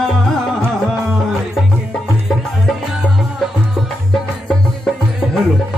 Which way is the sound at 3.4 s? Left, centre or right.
Centre.